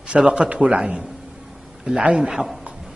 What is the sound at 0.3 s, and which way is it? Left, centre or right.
Speech, right.